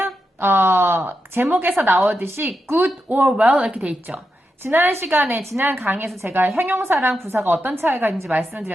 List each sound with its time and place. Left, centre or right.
0.0 s a woman's voice: right
4.6 s a woman's voice: right